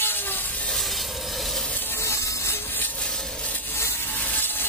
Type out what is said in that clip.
(no speech)